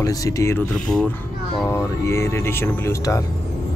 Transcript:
College city Rudrapur और ये Radisson Blu star.